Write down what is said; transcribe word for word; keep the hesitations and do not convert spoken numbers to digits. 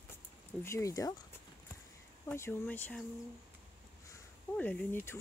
Le vieux, il dort. Bonjour, ma chameau. Oh là, le nez tout.